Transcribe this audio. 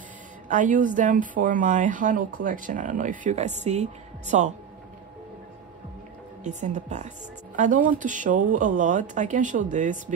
I use them for my Haneul collection. I don't know if you guys see. So it's in the past. I don't want to show a lot. I can show this.